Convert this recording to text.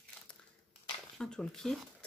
Un toolkit.